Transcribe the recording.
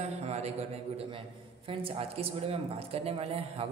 हमारे एक और नए वीडियो में। फ्रेंड्स, आज की इस वीडियो में हम बात करने वाले हैं।